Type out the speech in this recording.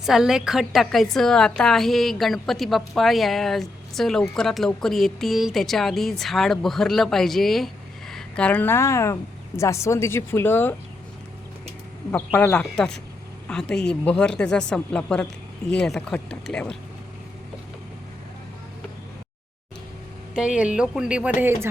चाललंय खत टाकायचं. आता आहे गणपती बाप्पा याचं लवकरात लवकर येतील, त्याच्या आधी झाड बहरलं पाहिजे, कारण ना जास्वंदीची फुलं बाप्पाला लागतात. आता ये बहर त्याचा संपला, परत येईल आता खत टाकल्यावर. त्या येल्लो कुंडीमध्ये हे.